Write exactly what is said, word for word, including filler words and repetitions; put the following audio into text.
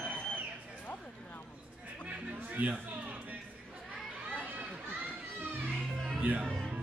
Yeah. Yeah.